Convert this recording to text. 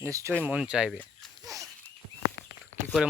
নিশ্চয়ই মন চাইবে। কী করে?